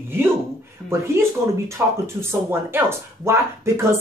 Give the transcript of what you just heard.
you, but he's going to be talking to someone else. Why? Because